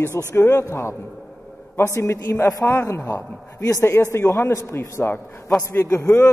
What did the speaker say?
Jesus gehört haben, was sie mit ihm erfahren haben. Wie es der erste Johannesbrief sagt, was wir gehört